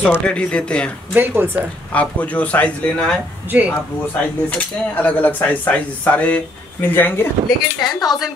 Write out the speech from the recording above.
Sorted ही देते हैं। बिल्कुल सर। आपको जो साइज लेना है जी आप वो साइज ले सकते हैं, अलग अलग साइज सारे मिल जाएंगे। लेकिन 10,000।